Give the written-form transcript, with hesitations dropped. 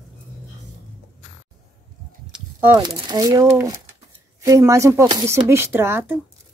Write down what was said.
Olha, aí eu fiz mais um pouco de substrato.